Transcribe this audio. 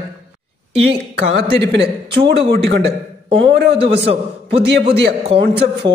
ഈ കാത്തിരിപ്പിന് ചൂട് കൂട്ടിക്കൊണ്ട് ഓരോ ദിവസവും പുതിയ പുതിയ കോൺസെപ്റ്റ്.